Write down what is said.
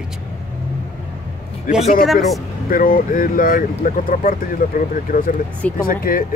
Y así quedamos. Pero la contraparte, y es la pregunta que quiero hacerle, sí, dice que